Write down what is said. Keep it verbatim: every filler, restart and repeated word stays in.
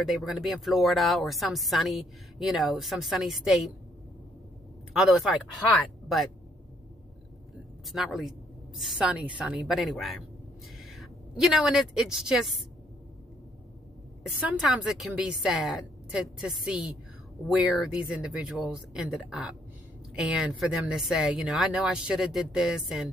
They were gonna be in Florida or some sunny, you know, some sunny state. Although it's like hot, but it's not really sunny, sunny. But anyway, you know, and it, it's just, sometimes it can be sad to, to see where these individuals ended up and for them to say, you know, I know I should have did this and